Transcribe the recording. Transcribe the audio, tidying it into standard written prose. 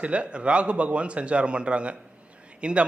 ராகு பகவான் சஞ்சாரம் பண்ணுறாங்க. இந்த